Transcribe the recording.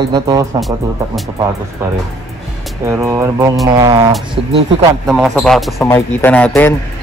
Na to, sangkatutak na sapatos pa rin. Pero ano bang mga significant na mga sapatos na makikita natin?